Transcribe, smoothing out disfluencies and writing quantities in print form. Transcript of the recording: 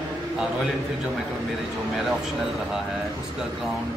Royal Enfield जो metro मेरा optional रहा है उसका ग्राउंड।